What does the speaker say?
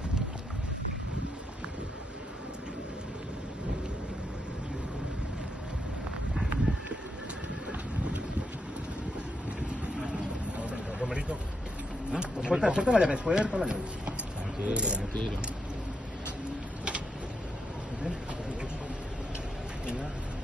Suelta, suelta la llave, suelta la llave. Tranquilo, tranquilo.